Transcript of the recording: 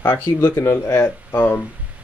I keep looking at.